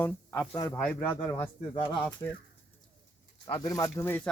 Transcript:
আপনার ভাই ব্রাদার ভাস্তে যারা আছে তাদের মাধ্যমে এই।